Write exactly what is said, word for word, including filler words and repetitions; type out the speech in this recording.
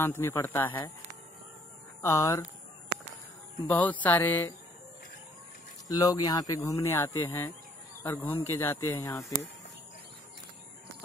प्रांत में पड़ता है और बहुत सारे लोग यहाँ पे घूमने आते हैं और घूम के जाते हैं यहाँ पे।